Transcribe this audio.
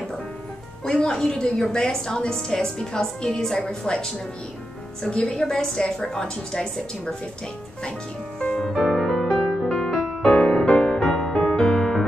We want you to do your best on this test because it is a reflection of you. So give it your best effort on Tuesday, September 15th. Thank you.